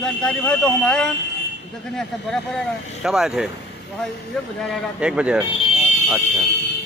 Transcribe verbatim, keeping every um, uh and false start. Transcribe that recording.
जानकारी भाई तो हम आए हैं, देखने सब बड़ा पड़ा रहा है। कब आए थे? वहाँ एक बजे रहा। एक बजे। अच्छा।